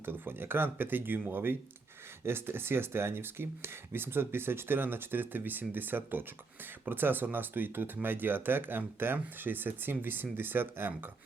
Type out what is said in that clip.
Телефоні. Екран 5-дюймовий, CSTN-івський, 854 на 480 точок. Процесор у нас стоїть тут Mediatek MT6780M.